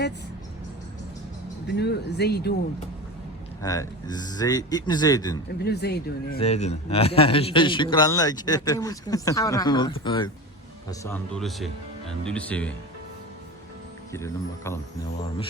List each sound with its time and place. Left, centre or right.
1.6 s speech: left
3.6 s a man's voice: centre
5.6 s speech: left
6.4 s a man's voice: left
11.0 s speech: centre
14.1 s a man's voice: centre